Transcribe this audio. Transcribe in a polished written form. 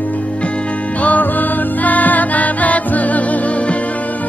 Bo un ba ba ba.